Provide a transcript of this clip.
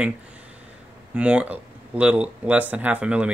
More, little less than half a millimeter.